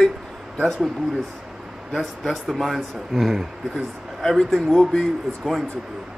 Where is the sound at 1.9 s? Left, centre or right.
Centre.